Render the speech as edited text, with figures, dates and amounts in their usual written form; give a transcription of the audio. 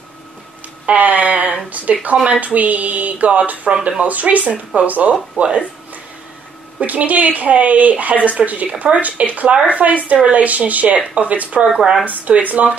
And the comment we got from the most recent proposal was, Wikimedia UK has a strategic approach. It clarifies the relationship of its programs to its long